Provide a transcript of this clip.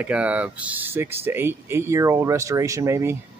Like a 6 to 8 year old restoration maybe.